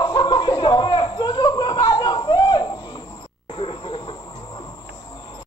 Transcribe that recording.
Sa k pase, Dòk? Doudou pran madanm moun!